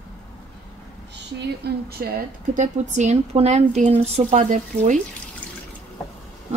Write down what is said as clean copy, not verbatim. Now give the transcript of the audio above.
Și încet, câte puțin, punem din supa de pui.